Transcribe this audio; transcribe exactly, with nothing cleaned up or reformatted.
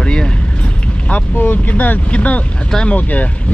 बढ़िया। आपको कितना कितना टाइम हो गया है?